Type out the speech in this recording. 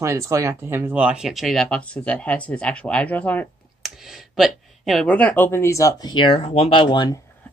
That's going out to him as well. I can't show you that box because that has his actual address on it. But anyway, we're going to open these up here one by one.